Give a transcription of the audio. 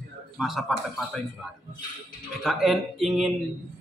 Masa partai-partai yang sudah ada. PKN ingin